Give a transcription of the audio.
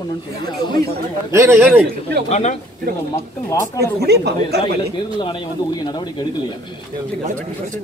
மக்கள் வாக்காளர் இல்ல தேர்தல் ஆணையம் வந்து உரிய நடவடிக்கை எடுக்கலையா?